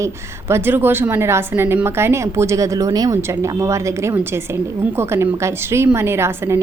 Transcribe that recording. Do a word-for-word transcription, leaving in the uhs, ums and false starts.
వజ్రఘోషం అని రాసిన నిమ్మకాయని పూజ గదిలోనే ఉంచండి, అమ్మవారి దగ్గరే ఉంచేసేయండి. ఇంకొక నిమ్మకాయ శ్రీం అని రాసిన.